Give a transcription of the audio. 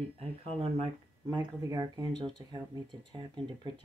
I call on Michael the Archangel to help me to tap into